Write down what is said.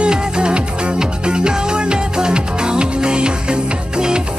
Letter. It's now or never. Only you can set me.